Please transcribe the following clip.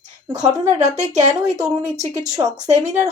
ঘটনার রাতে কেন এই তরুণী চিকিৎসক সেমিনার